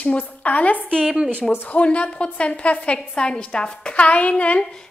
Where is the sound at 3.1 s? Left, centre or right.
Left.